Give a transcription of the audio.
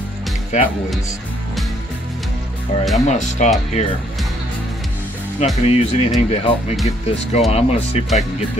Fatwoods. All right, I'm gonna stop here. I'm not gonna use anything to help me get this going. I'm gonna see if I can get